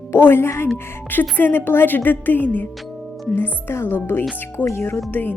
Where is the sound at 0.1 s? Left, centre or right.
Left.